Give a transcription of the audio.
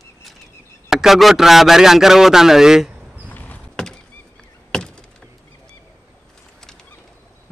అక్క కొట్రా బరిగా అంకర పోతుంది అది.